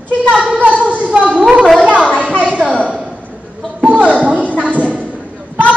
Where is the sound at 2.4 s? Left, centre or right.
Right.